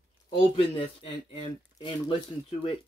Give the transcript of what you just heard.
open this and listen to it.